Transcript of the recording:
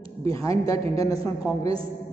Behind that Indian National Congress,